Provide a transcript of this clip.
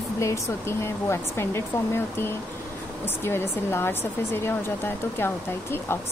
Blades होती हैं वो एक्सपेंडेड फॉर्म में होती हैं, उसकी वजह से large surface area हो जाता है। तो क्या होता है कि